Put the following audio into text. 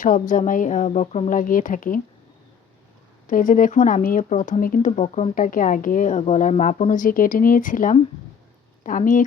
সব জামাই বক্রম লাগিয়ে থাকি। তো এই যে দেখুন, আমি প্রথমে কিন্তু বক্রমটাকে আগে গলার মাপ অনুযায়ী কেটে নিয়েছিলাম। আমি।